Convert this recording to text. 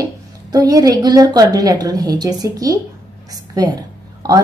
तो ये regular quadrilateral है जैसे कि स्क्वायर। और